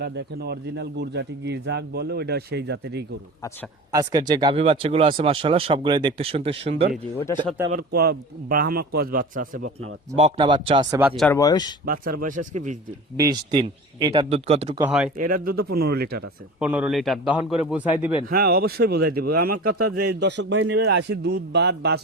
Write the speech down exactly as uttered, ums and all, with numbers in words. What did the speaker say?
দেখেন অরিজিনাল গুরজাটি গির্জাক বলে, ওইটা সেই জাতেরই গরু। আচ্ছা, আজকের যে গাভী বাচ্চাগুলো আছে মাশাআল্লাহ সবগুলো দেখতে শুনতে সুন্দর। জি জি, ওইটার সাথে আবার ব্রাহ্মা কস বাচ্চা আছে, বকনা বাচ্চা। বকনা বাচ্চা আছে, বাচ্চার বয়স? বাচ্চার বয়স আজকে বিশ দিন। বিশ দিন। এটার দুধ কতটুকু হয়? এটার দুধ পনেরো লিটার আছে। পনেরো লিটার। দহন করে বুঝাই দিবেন? হ্যাঁ অবশ্যই বোঝাই দেবো। আমার কথা যে দর্শক ভাই নেবে আসি দুধ বাদ।